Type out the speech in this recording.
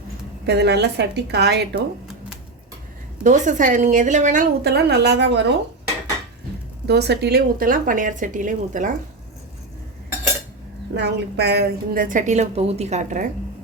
இப்போ இது நல்லா சட்டி காயட்டும். தோசை நீங்கள் எதில் வேணாலும் ஊற்றலாம், நல்லா தான் வரும். தோசை சட்டிலையும் ஊற்றலாம், பணியார் சட்டிலையும் ஊற்றலாம். நான் உங்களுக்கு இப்போ இந்த சட்டியில் இப்போ ஊற்றி காட்டுறேன்.